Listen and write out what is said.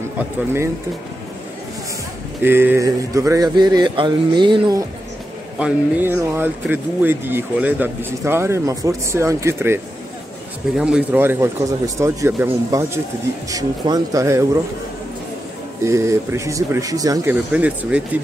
Attualmente e dovrei avere almeno altre due edicole da visitare, ma forse anche tre. Speriamo di trovare qualcosa quest'oggi. Abbiamo un budget di 50 euro e precisi precisi anche per prendersi un ETB.